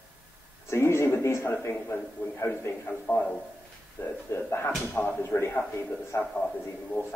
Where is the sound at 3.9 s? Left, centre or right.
Left.